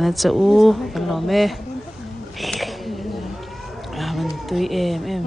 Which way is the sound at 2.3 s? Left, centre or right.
Centre.